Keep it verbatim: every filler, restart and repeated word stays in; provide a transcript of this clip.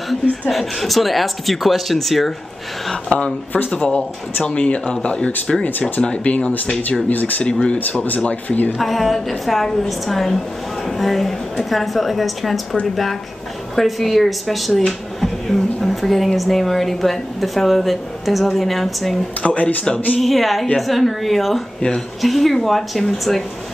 Just want to ask a few questions here. Um, first of all, tell me about your experience here tonight, being on the stage here at Music City Roots. What was it like for you? I had a fabulous time. I, I kind of felt like I was transported back quite a few years, especially, I'm, I'm forgetting his name already, but the fellow that does all the announcing. Oh, Eddie Stubbs. Yeah, he's Yeah. unreal. Yeah. You watch him, it's like